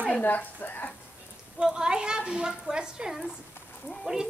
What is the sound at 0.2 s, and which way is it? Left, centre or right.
Speech, left.